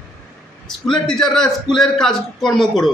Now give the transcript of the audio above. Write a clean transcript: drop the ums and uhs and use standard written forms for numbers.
স্কুলের টিচাররা স্কুলের কাজকর্ম করুক।